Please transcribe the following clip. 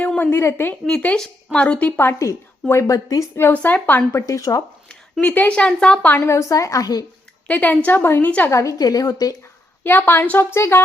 मंदिर येथे नितेश मारुती पाटील, वय 32, व्यवसाय पानपट्टी शॉप. नितेश यांचा पान व्यवसाय आहे. ते त्यांच्या बहिणीच्या गावी गेले होते. या पानशॉपचे गाळा.